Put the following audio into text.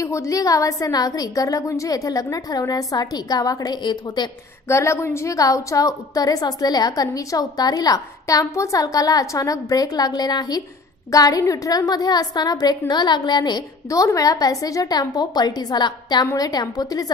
हुदली गावाचे नागरिक गर्लगुंजी येथे लग्न ठरवण्यासाठी गावाकडे येत होते. गर्लगुंजी गावच्या उत्तरेस असलेल्या कणवीच्या उतारीला टेम्पो चालकाला अचानक ब्रेक लागले नाहीत. गाडी न्यूट्रलमध्ये असताना ब्रेक न लागल्याने दोन वेळा पॅसेंजर टेम्पो पलटी झाला. त्यामुळे टेम्पोतील